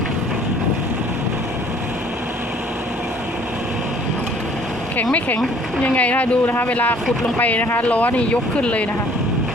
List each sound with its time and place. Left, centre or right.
5.8 s speech: left